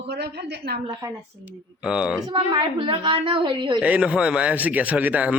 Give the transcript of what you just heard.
ঔষধৰ ভাল নাম লেখাই নাছিল নেকি? অঁ। কিছুমান মাৰ ভুলৰ কাৰণেও হেৰি হৈ। এই নহয়, মায়ে ভাবিছে গেছৰ কেইটা আনো।